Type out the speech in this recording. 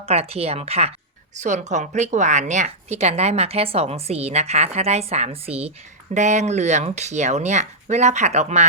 กระเทียมค่ะ ส่วนของพริกหวานเนี่ยพี่กันได้มาแค่2สีนะคะ ถ้าได้3สี แดงเหลืองเขียวเนี่ยเวลาผัดออกมา